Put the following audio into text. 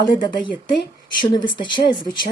Але додає те, що не вистачає звичайному.